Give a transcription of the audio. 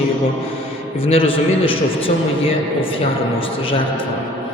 Його. І вони розуміли, що в цьому є офярність, жертва.